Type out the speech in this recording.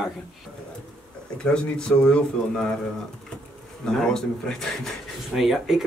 Ik luister niet zo heel veel naar house in mijn vrije tijd. Nee, ja, ik.